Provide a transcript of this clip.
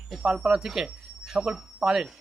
এই পালপাড়া থেকে সকল পালের।